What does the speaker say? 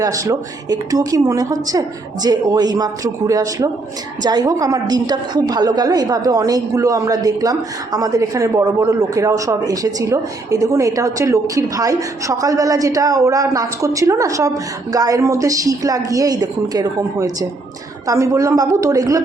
আসলো, একটুও কি মনে হচ্ছে যে ও এইমাত্র ঘুরে আসলো? যাই হোক, আমার দিনটা খুব ভালো গেল। এইভাবে অনেকগুলো আমরা দেখলাম, আমাদের এখানে বড় বড় লোকেরাও সব এসেছিল। এই দেখুন, এটা হচ্ছে লক্ষ্মীর ভাই। সকালবেলা যেটা ওরা নাচ করছিল না, সব গায়ের মধ্যে শিক লাগিয়ে, এই দেখুন কীরকম হয়েছে। তো আমি বললাম, বাবু তোর এগুলো।